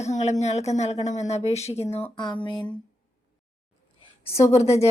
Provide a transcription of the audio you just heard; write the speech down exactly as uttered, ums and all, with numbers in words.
അനുഗ്രഹങ്ങളും ഞങ്ങൾക്ക് നൽകണമെന്ന് അപേക്ഷിക്കുന്നു. ആമേൻ. സുകൃത.